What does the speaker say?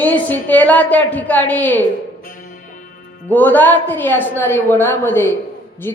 सीतेला त्या ठिकाणी गोदातरी असणारी वनामध्ये.